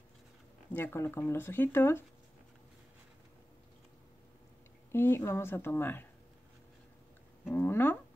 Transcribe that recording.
Ya colocamos los ojitos y vamos a tomar uno.